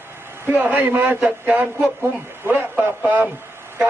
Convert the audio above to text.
เพื่อให้มาจัดการควบคุมและปราบปราม